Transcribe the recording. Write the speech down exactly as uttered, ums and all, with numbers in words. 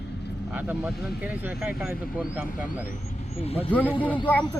आता मतदान केल्याशिवाय काय करायचं, कोण काम करणार आहे? तुम्ही मत जो निवडून येईल तो आमचा.